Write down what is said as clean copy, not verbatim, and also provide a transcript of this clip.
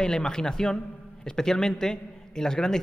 En la imaginación, especialmente en las grandes.